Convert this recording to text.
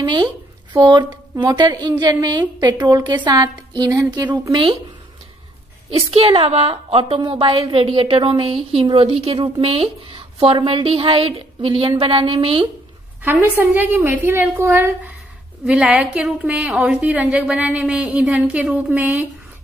में। Fourth, motor engine में petrol के साथ ईंधन के रूप में। इसके अलावा ऑटोमोबाइल रेडिएटरों में हिमरोधी के रूप में, फॉर्मेल्डिहाइड विलयन बनाने में। हमने समझा कि मेथिल अल्कोहल विलायक के रूप में, औषधि रंजक बनाने में, ईंधन के रूप में,